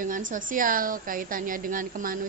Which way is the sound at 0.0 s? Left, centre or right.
Right.